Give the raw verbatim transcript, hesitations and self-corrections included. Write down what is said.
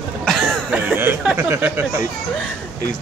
There we go. He's